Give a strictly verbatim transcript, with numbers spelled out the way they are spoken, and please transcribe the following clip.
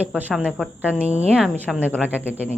এরপর সামনে পটটা নিয়ে আমি সামনে গলাটা কেটে নিই।